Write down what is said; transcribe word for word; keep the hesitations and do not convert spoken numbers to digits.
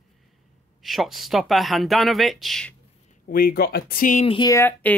Shot stopper Handanovic. We got a team here.